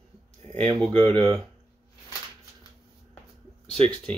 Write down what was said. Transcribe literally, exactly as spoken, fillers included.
And we'll go to sixteen.